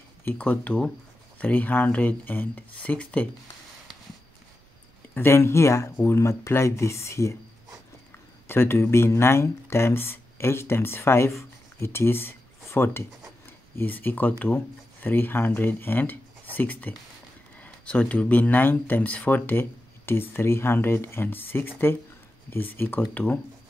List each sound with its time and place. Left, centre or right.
0.2 s speech: left
5.1 s speech: left
8.5 s speech: left